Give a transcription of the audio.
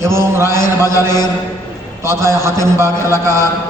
এবং রায়ের বাজারের তথা হাতেমবাগ এলাকার।